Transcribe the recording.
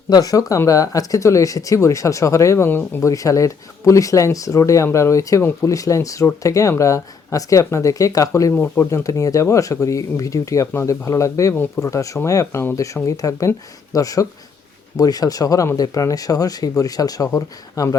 দর্শক, আমরা আজকে চলে এসেছি বরিশাল শহরে এবং বরিশালের পুলিশ লাইন্স রোডে আমরা রয়েছি এবং police lines road থেকে আমরা আজকে আপনাদেরকে কাকলির মোড় পর্যন্ত নিয়ে যাব। আশা করি ভিডিওটি আপনাদের ভালো লাগবে এবং পুরোটা সময় আপনারা আমাদের সঙ্গেই থাকবেন। দর্শক, বরিশাল শহর আমাদের প্রাণের শহর, সেই বরিশাল শহর আমরা।